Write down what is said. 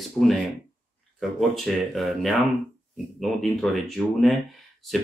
Spune că orice neam, nu, dintr-o regiune se